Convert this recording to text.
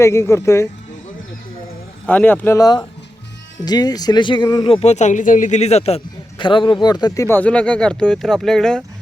Bagging करतो आहे आणि आपल्याला जी सिलेक्शन करून रोपं चांगली चांगली दिली जातात, खराब रोपं वाटतात ती बाजूला का काढतो आहे, तर आपल्याकडं.